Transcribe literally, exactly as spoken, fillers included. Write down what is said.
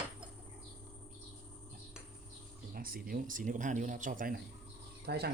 เห็นไหมสี่นิ้วสี่นิ้วกับห้านิ้วนะครับชอบไซส์ไหน ถ้าให้ช่าง